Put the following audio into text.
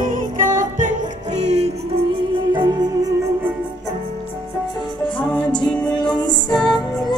Ka pen kti hajing long sam.